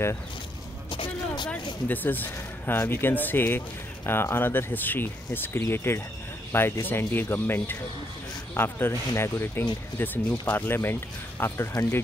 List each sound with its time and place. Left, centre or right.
1.9 s speech: left